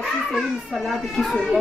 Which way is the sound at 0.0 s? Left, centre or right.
Centre.